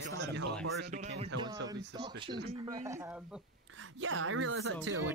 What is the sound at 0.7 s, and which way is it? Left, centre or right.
Speech, right.